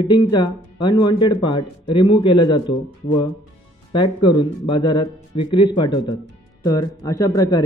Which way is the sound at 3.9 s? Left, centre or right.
Centre.